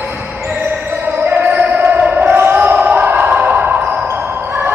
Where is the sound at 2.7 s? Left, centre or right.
Right.